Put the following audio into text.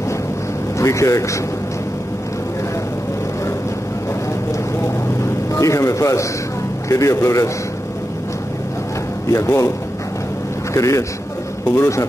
Μπήκε έξω. Είχαμε φάσεις και δύο πλευρές για γκολ, ευκαιρίες που μπορούσαν να